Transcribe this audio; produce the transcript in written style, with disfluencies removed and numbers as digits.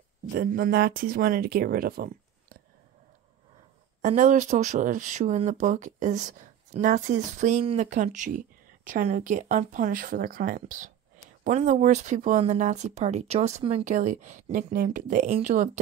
The Nazis wanted to get rid of him. Another social issue in the book is Nazis fleeing the country, trying to get unpunished for their crimes. One of the worst people in the Nazi Party, Joseph Mengele, nicknamed the Angel of